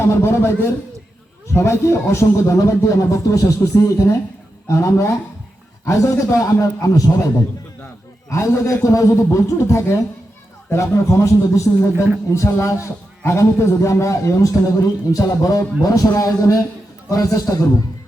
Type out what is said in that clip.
আমার বড় ভাইদের সবাইকে অসংখ্য ধন্যবাদ দিয়ে আমার বক্তব্য শেষ করছি এখানে। আর আমরা আয়োজকে তো আমরা সবাই ভাই, আয়োজকের কোনো যদি ভুল ত্রুটি থাকে তাহলে আপনারা ক্ষমা সুন্দর দৃষ্টিতে দেখবেন। ইনশাল্লাহ আগামীতে যদি আমরা এই অনুষ্ঠানটা করি, ইনশাল্লাহ বড় বড় সড় আয়োজনে করার চেষ্টা করব।